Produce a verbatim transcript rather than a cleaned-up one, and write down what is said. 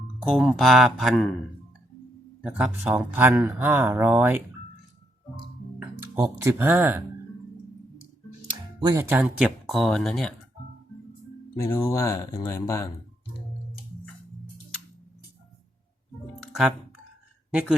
กุมภาพันธ์ นะครับสองพันห้าร้อย หกสิบห้า เว้ยอาจารย์เจ็บคอนะเนี่ย ไม่รู้ว่ายังไงบ้าง ครับ นี่คือ